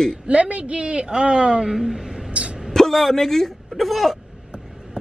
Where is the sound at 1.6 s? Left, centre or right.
Centre.